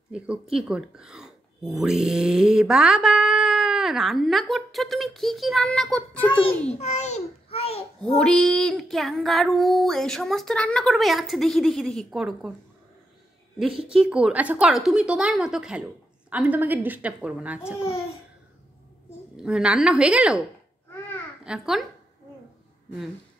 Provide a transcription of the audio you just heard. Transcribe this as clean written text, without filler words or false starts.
দেখো কি কর। ওরে বাবা, রান্না করছো তুমি? কি কি রান্না করছো তুমি? হরিণ, ক্যাঙ্গারু এই সমস্ত রান্না করবে? আচ্ছা দেখি দেখি দেখি, করো করো, দেখি কি কর। আচ্ছা করো, তুমি তোমার মতো খেলো, আমি তোমাকে ডিস্টার্ব করবো না। আচ্ছা করো। রান্না হয়ে গেল এখন? হুম।